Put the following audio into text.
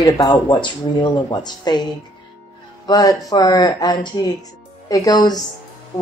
About what's real and what's fake. But for antiques, it goes.